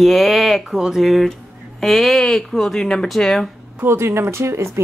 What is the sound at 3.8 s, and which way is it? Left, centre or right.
Speech, right.